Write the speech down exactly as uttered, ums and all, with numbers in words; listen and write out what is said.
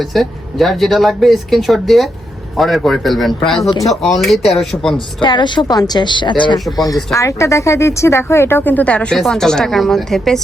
হয়েছে। যার যেটা লাগবে স্ক্রিনশট দিয়ে অর্ডার করে ফেলবেন। প্রাইস হচ্ছে অনলি তেরোশো পঞ্চাশ টাকা। তেরোশো পঞ্চাশ, আচ্ছা। তেরোশো পঞ্চাশ টাকা। আরেকটা দেখা দিচ্ছি, দেখো, এটাও কিন্তু তেরোশো পঞ্চাশ টাকার মধ্যে।